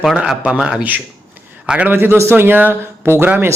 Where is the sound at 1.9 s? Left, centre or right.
Right.